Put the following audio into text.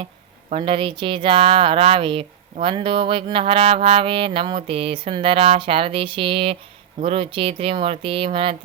पंढरीची जा रावे. वंदू विघ्नहरा भावे नमुते सुंदरा शारदेशी. गुरुची त्रिमूर्ती म्हणती.